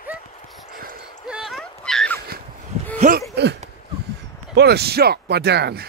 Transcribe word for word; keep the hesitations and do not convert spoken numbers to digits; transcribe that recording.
What a shot by Dan.